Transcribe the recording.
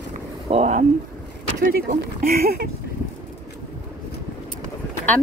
Form. Entschuldigung. Am